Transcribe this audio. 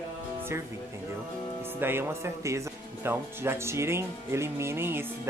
servir, entendeu? Isso daí é uma certeza. Então, já tirem, eliminem isso.